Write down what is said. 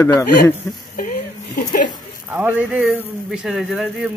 আপনি। আমার এইটাই বিশ্বাস হয়েছে না যে।